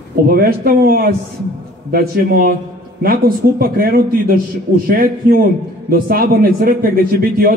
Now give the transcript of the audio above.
Obaveštavamo vas da ćemo nakon skupa krenuti u šetnju do Saborne crkve gde će biti.